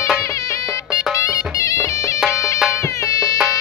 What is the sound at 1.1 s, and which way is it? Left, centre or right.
Music, left.